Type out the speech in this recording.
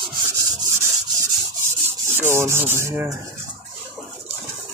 Going over here.